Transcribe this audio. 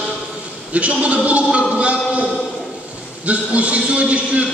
Якщо б не було предмету дискусії сьогоднішньої,